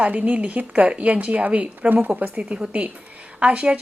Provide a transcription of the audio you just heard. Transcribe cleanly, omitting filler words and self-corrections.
शालिनी लिहितकर यांची यावेळी प्रमुख उपस्थिती होती. आशिया.